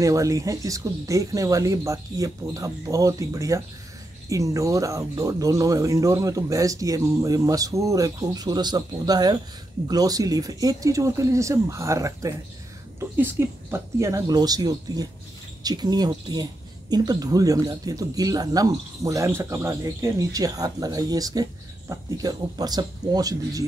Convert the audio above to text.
वाली है, इसको देखने वाली है। बाकी ये पौधा बहुत ही बढ़िया, इंडोर आउटडोर दोनों में, इंडोर में तो बेस्ट ये मशहूर है, खूबसूरत सा पौधा है, ग्लोसी लीफ है। एक चीज़ और के लिए जैसे बाहर रखते हैं तो इसकी पत्तियां ना ग्लोसी होती हैं, चिकनी होती हैं, इन पर धूल जम जाती है, तो गीला नम मुलायम सा कपड़ा लेके नीचे हाथ लगाइए, इसके पत्ती के ऊपर से पोंछ दीजिए।